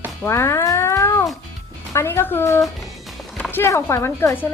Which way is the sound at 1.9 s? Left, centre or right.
Left.